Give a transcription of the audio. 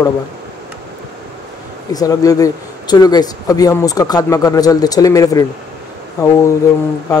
थोड़ा बार ऐसा रख लेते। चलो गाइस अभी हम उसका खात्मा करने चलते। चले मेरे फ्रेंड, हाँ वो उधर।